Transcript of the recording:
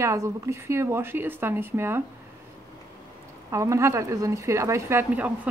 Ja, so wirklich viel Washi ist da nicht mehr. Aber man hat halt irrsinnig viel. Aber ich werde mich auch von